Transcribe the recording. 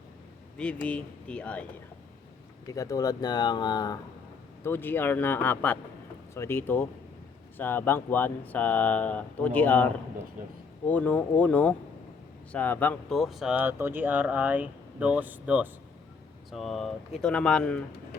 VVTi. Hindi katulad ng 2GR na apat. So dito sa bank 1 sa 2GR 1 1, sa bank 2 sa 2GR ay 2 2. So ito naman.